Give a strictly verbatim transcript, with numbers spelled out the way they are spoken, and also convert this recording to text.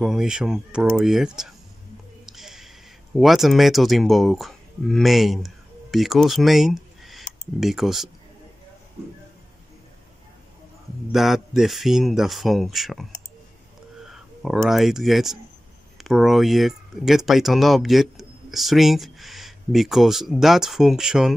Recognition project. What method invoke? Main. Because main, because that define the function. Alright, get project, get Python object string, because that function.